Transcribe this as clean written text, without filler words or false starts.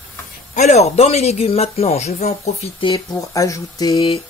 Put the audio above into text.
Alors, dans mes légumes maintenant, je vais en profiter pour ajouter